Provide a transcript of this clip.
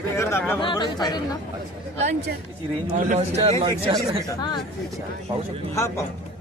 दाबल्याबरोबरच fire. Launcher. याची range? पाहू शकतो. हा, पाहू.